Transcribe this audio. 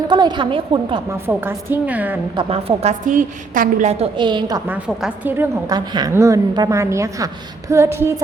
ก็เลยทำให้คุณกลับมาโฟกัสที่งาน กลับมาโฟกัสที่การดูแลตัวเอง กลับมาโฟกัสที่เรื่องของการหาเงินประมาณนี้ค่ะ เพื่อที่จะ